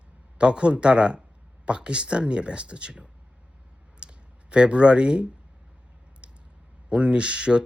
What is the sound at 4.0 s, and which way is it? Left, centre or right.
Clicking, right.